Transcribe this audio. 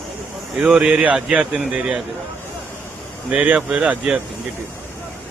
இது ஒரு ஏரியா, அஜியாத்துன்னு இந்த ஏரியா. இது இந்த ஏரியா பேர் அஜியாத். இங்கிட்டு.